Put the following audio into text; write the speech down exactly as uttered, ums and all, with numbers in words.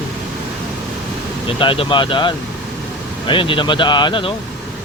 Diyan tayo dumadaan. Ayun, hindi na madaanan, no?